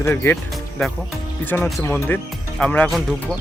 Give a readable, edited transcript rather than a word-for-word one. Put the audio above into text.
Gate দেখো, পিছনে হচ্ছে মন্দির। আমরা এখন ঢুকবো।